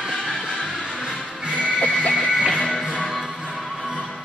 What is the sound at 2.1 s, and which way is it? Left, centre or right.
Music, centre.